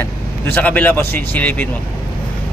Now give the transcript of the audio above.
Doon sa kabila, boss, silipin mo.